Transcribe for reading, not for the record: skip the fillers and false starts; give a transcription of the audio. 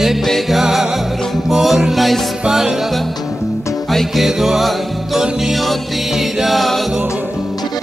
Le pegaron por la espalda, ahí quedó Antonio tirado.